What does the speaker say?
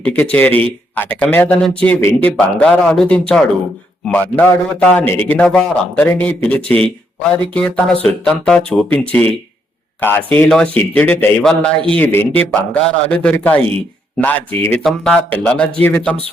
ఇంటికి చేరి అటక మీద నుంచి వెండి బంగారాలు దించాడు. మర్నాడు తానెరిగిన వారందరినీ పిలిచి వారికి తన సొత్తంతా చూపించి, కాశీలో సిద్ధుడి దయవల్ల ఈ వెండి బంగారాలు దొరికాయి. నా జీవితం, నా పిల్లల జీవితం.